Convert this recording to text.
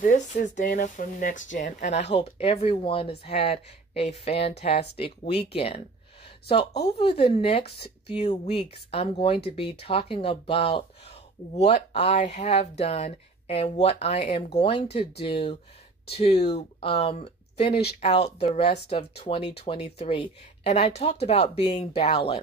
This is Dana from NextGen, and I hope everyone has had a fantastic weekend. So over the next few weeks, I'm going to be talking about what I have done and what I am going to do to finish out the rest of 2023. And I talked about being balanced.